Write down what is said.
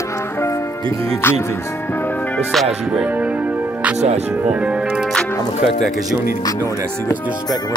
Greetings. What size you wear? What size you want? I'm gonna cut that because you don't need to be knowing that. See what's disrespecting.